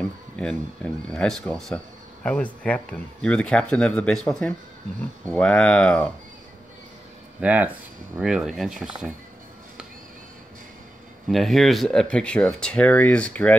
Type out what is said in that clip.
In high school, so. I was the captain. You were the captain of the baseball team? Mm-hmm. Wow. That's really interesting. Now here's a picture of Terry's